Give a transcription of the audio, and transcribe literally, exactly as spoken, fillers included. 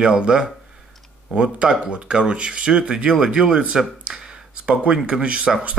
Да? Вот так вот, короче, все это дело делается спокойненько на часах.